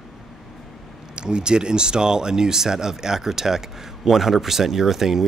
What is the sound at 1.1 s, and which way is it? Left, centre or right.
Speech, right.